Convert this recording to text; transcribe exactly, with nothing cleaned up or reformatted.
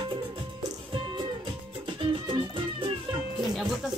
Abot.